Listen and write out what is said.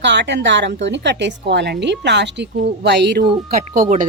Cotton దారంతో కట్టేసుకోవాలండి. Plastic wire కట్టుకోకూడదు.